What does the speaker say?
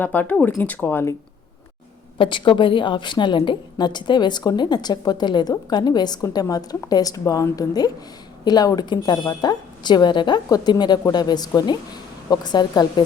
పాటు ఉడికించుకోవాలి. పచ్చి కొబ్బరి ఆప్షనల్ అండి, నచ్చితే వేసుకోండి, నచ్చకపోతే లేదు. కానీ వేసుకుంటే మాత్రం టేస్ట్ బాగుంటుంది. ఇలా ఉడికిన తర్వాత చివరగా కొత్తిమీర కూడా వేసుకొని ఒకసారి కలిపేసి.